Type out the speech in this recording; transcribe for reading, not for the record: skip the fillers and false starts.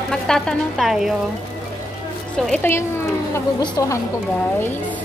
Magtatanong tayo. So, ito yung nagugustuhan ko, guys.